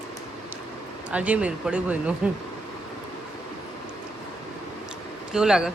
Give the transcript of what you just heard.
આજે મેળ પડ્યું ભાઈનું. કેવું લાગે?